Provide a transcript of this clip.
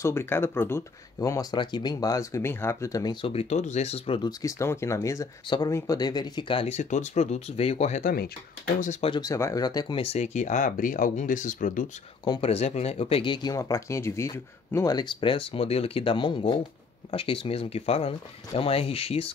Sobre cada produto, eu vou mostrar aqui bem básico e bem rápido também sobre todos esses produtos que estão aqui na mesa, só para mim poder verificar ali se todos os produtos veio corretamente. Como vocês podem observar, eu já até comecei aqui a abrir algum desses produtos, como por exemplo, né, eu peguei aqui uma plaquinha de vídeo no AliExpress, modelo aqui da Mongol, acho que é isso mesmo que fala, né? É uma RX.